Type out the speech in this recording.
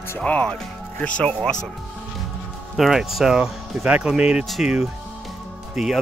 Dog. You're so awesome. All right, so we've acclimated to the